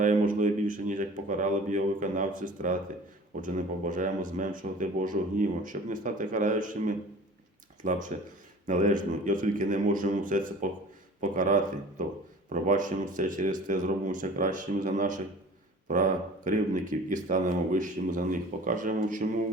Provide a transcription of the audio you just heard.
Можливо, більше, ніж як покарали б його виконавці страти. Отже, не побажаємо зменшувати Божого гніву, щоб не стати караючими слабше належно, і оскільки не можемо все це покарати, то пробачимо все через те, зробимося кращими за наших пракривдників і станемо вищими за них. Покажемо, чому.